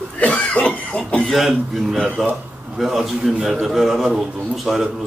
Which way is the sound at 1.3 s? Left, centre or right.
Centre.